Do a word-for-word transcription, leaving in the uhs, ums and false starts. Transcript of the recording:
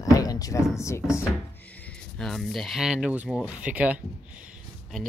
eight and two thousand six. Um, the handle's more thicker, and